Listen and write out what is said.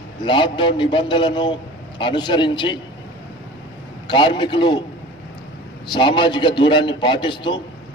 Lockdown నిబంధనలను అనుసరించి కార్మికులు సామాజిక దూరాన్ని పాటిస్తూ.